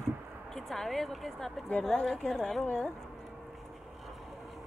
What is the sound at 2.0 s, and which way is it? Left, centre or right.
Speech, centre.